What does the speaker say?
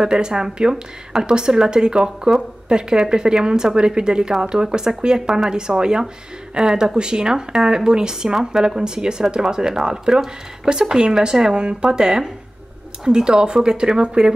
Per esempio, al posto del latte di cocco, perché preferiamo un sapore più delicato, e questa qui è panna di soia da cucina, è buonissima, ve la consiglio se la trovate dell'Alpro. Questo qui invece è un patè di tofu che troviamo qui.